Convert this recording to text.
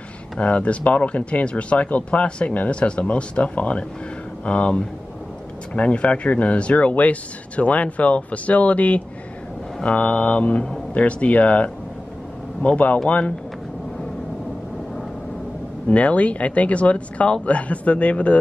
This bottle contains recycled plastic. Man, this has the most stuff on it. Manufactured in a zero waste to landfill facility. There's the MobileOne. Nelly, I think is what it's called. That's the name of the